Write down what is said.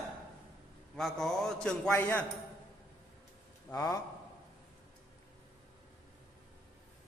Và có trường quay nhá. Đó.